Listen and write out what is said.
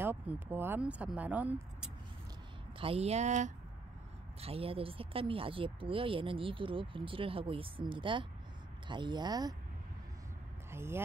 분포함 3만원. 가이아들이 색감이 아주 예쁘고요. 얘는 이두로 분지를 하고 있습니다. 가이아.